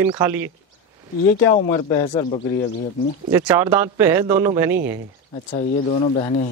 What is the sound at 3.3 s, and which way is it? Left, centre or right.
Speech, centre.